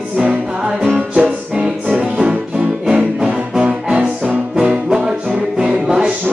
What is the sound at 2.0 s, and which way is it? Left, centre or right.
Music, right.